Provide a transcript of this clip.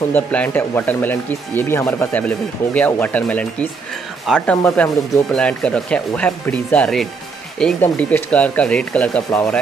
सुंदर प्लांट है वाटरमेलन किस, ये भी हमारे पास अवेलेबल हो गया वाटरमेलन किस। 8 नंबर पे हम लोग जो प्लांट कर रखे हैं वो है ब्रीजा रेड, एकदम डीपेस्ट कलर का रेड कलर का फ्लावर है।